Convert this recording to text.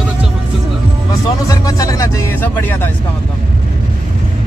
अच्छा फंक्शन था। बस सोनू सर को अच्छा लगना चाहिए, सब बढ़िया था इसका मतलब।